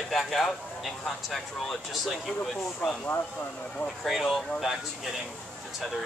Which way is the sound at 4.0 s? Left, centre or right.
Centre.